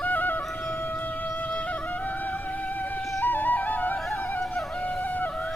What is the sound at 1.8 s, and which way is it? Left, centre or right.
Music, left.